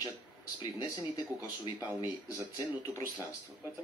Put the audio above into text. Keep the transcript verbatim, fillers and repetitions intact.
С привнесените кокосови палми за ценното пространство.